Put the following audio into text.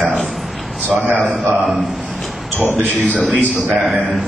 So I have 12 issues at least of Batman.